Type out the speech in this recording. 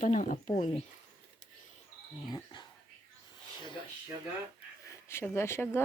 Pa ng apoy. Yeah. Siyaga, siyaga. Siyaga, siyaga.